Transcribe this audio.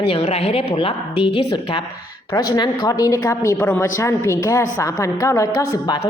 อย่างไรให้ได้ผลลัพธ์ดีที่สุดครับ เพราะฉะนั้นคอร์สนี้นะครับมีโปรโมชั่นเพียงแค่ 3,990 บาทเท่า